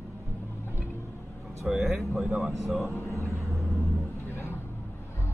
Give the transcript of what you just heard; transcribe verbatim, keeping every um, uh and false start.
근처에 거의 다 왔어. 여기는.